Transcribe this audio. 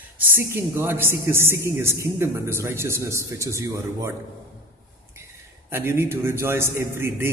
Seeking God, seeking His kingdom and His righteousness fetches you a reward. And you need to rejoice every day.